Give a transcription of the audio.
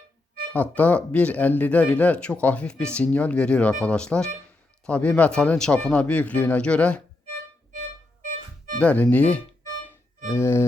Hatta 1.50'de bile çok hafif bir sinyal veriyor arkadaşlar. Tabi metalin çapına, büyüklüğüne göre derinliği.